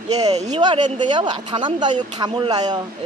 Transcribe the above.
예, 이화랜드요. 다남다육 다 몰라요.